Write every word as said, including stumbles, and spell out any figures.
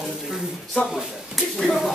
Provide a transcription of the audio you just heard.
Something like that.